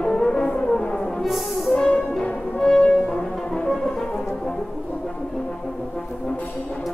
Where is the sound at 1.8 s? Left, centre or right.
Left.